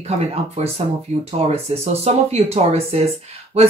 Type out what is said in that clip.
Coming up for some of you Tauruses. So some of you Tauruses was